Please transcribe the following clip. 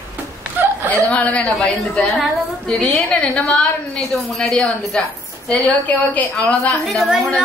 நிஜமாலுமே நான் பயந்துட்டேன். திடீர்னு நின்ன மாதிரி நின்னுட்டு முன்னாடியே வந்துட்டா. சரி, ஓகே ஓகே, அவ்வளவுதான். இந்த மூணு.